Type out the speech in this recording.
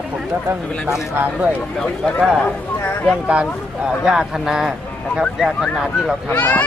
ผมก็ต้องนำทางด้วย แล้วก็เรื่องการหญ้าคะนานะครับหญ้าคะนาที่เราทำมา